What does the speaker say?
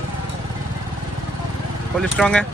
Full strong है।